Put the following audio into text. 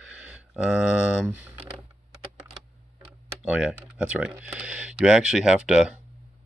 Oh yeah, that's right. You actually have to